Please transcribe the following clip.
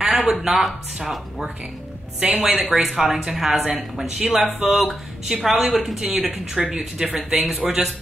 Anna would not stop working. Same way that Grace Coddington hasn't. When she left Vogue, she probably would continue to contribute to different things or just